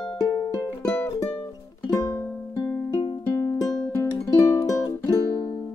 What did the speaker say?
(no speech)